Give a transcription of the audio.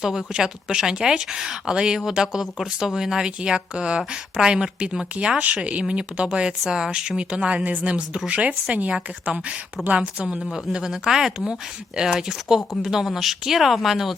Хоча тут пише anti-age, але я його деколи використовую навіть як праймер під макіяж, і мені подобається, що мій тональний з ним здружився, ніяких там проблем в цьому не виникає. Тому в кого комбінована шкіра, в мене от.